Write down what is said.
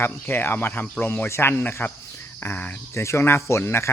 แค่เอามาทำโปรโมชั่นนะครับ ในช่วงหน้าฝนนะครับ